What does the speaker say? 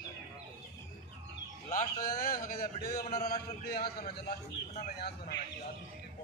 Last हो जाए video बना रहा, लास्ट वीडियो यहाँ से बनाना, लास्ट वीडियो बनाना यहाँ से बनाना। आदमी।